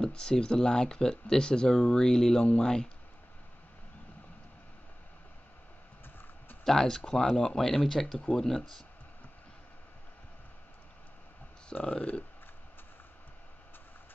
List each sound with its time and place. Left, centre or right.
0.0 s speech: centre
6.6 s speech: centre
11.7 s speech: left